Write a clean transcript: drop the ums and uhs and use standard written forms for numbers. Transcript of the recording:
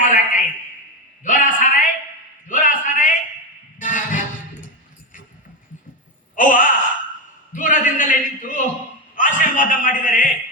ದೂರ ಸಾರೈ, ದೂರ ಸಾರೈ. ಅವ್ವ, ದೂರದಿಂದಲೇ ನಿಂತು ಆಶೀರ್ವಾದ ಮಾಡಿದರೆ.